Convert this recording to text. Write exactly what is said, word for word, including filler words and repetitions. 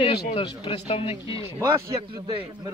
Ж представники. Вас як людей ми.